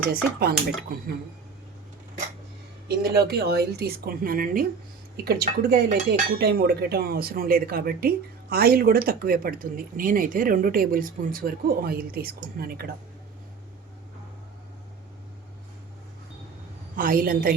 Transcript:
చేసి పాన్ పెట్టుకుంటున్నాను. ఇందులోకి ఆయిల్ తీసుకుంటున్నానండి. ఇక్కడ చిక్కుడుకాయలు అయితే ఎక్కువ టైం ఉడకటం అవసరం లేదు కాబట్టి ఆయిల్ కూడా తక్కువే పడుతుంది. నేనైతే 2 టేబుల్ స్పూన్స్ వరకు ఆయిల్ తీసుకుంటున్నాను. ఇక్కడ ఆయిల్ అంతా.